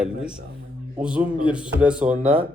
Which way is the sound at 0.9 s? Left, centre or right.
Centre.